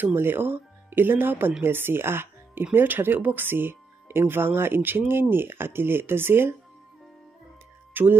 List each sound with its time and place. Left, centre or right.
0.0 s speech: right
7.9 s speech: right